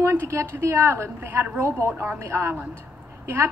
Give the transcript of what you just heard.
To get to the island, they had a rowboat on the island. You had